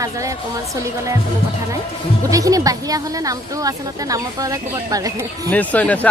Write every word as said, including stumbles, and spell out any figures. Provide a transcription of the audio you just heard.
মাজেৰে অকণমান চলি গ'লে কোনো কথা নাই। গোটেইখিনি বাহিৰা হ'লে নামটো আচলতে নামৰ পৰা ক'ব পাৰে। নিশ্চয় নিশ্চয়।